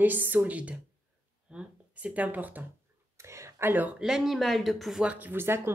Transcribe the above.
Est solide. Hein, c'est important. Alors, l'animal de pouvoir qui vous accompagne.